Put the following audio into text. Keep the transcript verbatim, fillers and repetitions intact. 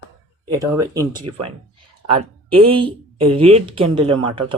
এটা হবে entry point. আর এই রেড ক্যান্ডেলের মাথাটা।